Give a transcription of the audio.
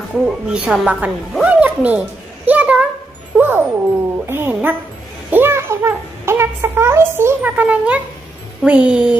Aku bisa makan banyak nih. Iya dong. Wow, enak. Iya, emang enak sekali sih makanannya. Wih.